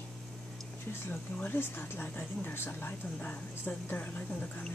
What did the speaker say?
She's looking. What is that light? I think there's a light on that. Is that there a light on the camera?